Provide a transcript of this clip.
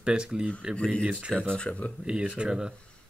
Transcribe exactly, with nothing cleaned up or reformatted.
Basically, it really is He is, it's Trevor. Trevor. It's He is Trevor. Trevor.